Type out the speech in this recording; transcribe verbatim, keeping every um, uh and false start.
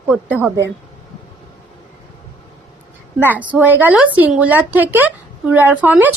করতে হবে। ব্যাস, হয়ে গেল সিঙ্গুলার থেকে প্লুরাল ফর্মে।